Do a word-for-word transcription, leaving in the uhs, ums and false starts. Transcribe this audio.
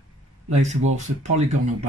Later Walsall polygonal.